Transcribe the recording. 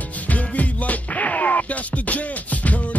You'll be like, that's the jam. Turn.